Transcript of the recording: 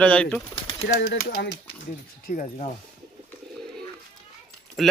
একটু। সিরাজ, ওটা একটু আমি দিয়ে দিচ্ছি, ঠিক আছে, দাঁড়াও।